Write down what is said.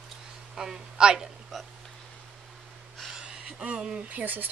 I didn't, but he has his